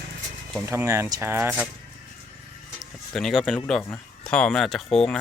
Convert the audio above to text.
ผมทำงานช้าครับ ตัวนี้ก็เป็นลูกดอกนะ ท่อมันอาจจะโค้งนะ